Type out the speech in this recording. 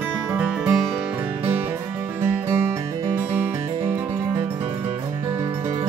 (no speech)